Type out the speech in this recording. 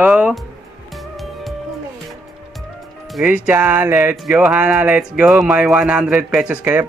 Christian, let's go. Hannah, let's go. May 100 pesos kayo.